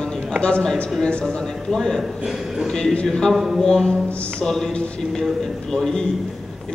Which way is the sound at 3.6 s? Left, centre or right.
Centre.